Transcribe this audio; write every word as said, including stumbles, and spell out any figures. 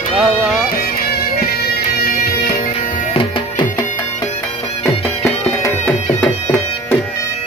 वाह वाह।